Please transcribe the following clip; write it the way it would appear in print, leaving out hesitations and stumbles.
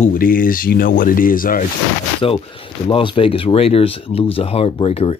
Who it is, you know what it is. All right, so the Las Vegas Raiders lose a heartbreaker.